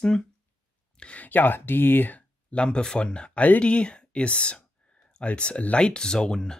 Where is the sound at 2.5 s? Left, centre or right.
Left.